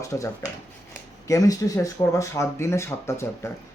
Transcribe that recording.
10টা chapter. Chemistry শেষ করবা 7 দিনে 7টা চ্যাপ্টার।